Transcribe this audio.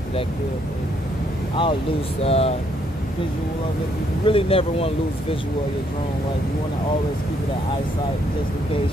That could, but I'll lose visual of it. You really never want to lose visual of your drone. Like, you want to always keep it at eyesight just in case.